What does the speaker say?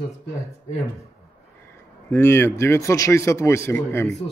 965М. Нет, 968М.